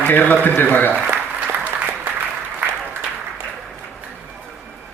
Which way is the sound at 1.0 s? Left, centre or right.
Right.